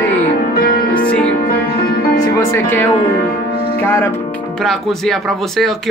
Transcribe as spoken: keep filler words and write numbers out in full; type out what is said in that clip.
Se, se você quer um cara pra cozinhar pra você, aqui.